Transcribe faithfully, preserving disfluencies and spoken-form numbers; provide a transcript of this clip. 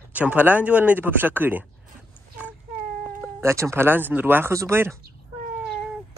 چمپلان دې ولې نه دي په پښه کړي؟ دا چمپلان دې در واخله زبیر.